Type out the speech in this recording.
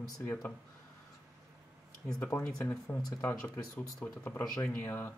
Цветом. Из дополнительных функций также присутствует отображение.